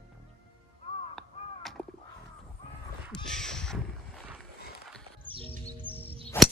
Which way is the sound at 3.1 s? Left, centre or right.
Centre.